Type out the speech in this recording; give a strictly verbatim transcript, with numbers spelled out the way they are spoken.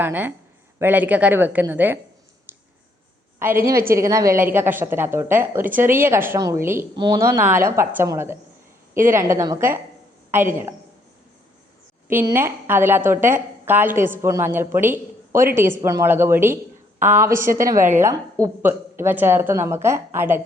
ആണ് വെള്ളരിക്കക്കറി വെക്കുന്നത്. അരിഞ്ഞു വെച്ചിരിക്കുന്ന വെള്ളരിക്ക കഷ്ണത്തിനകത്തോട്ട് ഒരു ചെറിയ കഷ്ണം ഉള്ളി, മൂന്നോ നാലോ പച്ചമുളക്, ഇത് രണ്ടും നമുക്ക് അരിഞ്ഞിടാം. പിന്നെ അതിനകത്തോട്ട് കാൽ ടീസ്പൂൺ മഞ്ഞൾപ്പൊടി, ഒരു ടീസ്പൂൺ മുളക് പൊടി, ആവശ്യത്തിന് വെള്ളം, ഉപ്പ് ഇവ ചേർത്ത് നമുക്ക് അട.